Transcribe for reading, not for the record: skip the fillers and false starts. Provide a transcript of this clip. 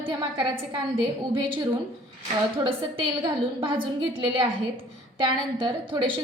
मध्यम आकाराचे कांदे उभे चिरून थोडंसं तेल घालून भाजून घेतलेले आहेत. त्यानंतर थोडेसे